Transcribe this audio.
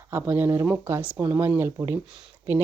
അപ്പോൾ ഞാനൊരു 3/4 സ്പൂൺ മഞ്ഞൾപ്പൊടിയും പിന്നെ